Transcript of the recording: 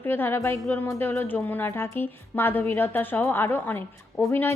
ধারাবাহিকগুলোর মধ্যে হলো যমুনা ঢাকি, মাধবীলতা সহ আরও অনেক। অভিনয়।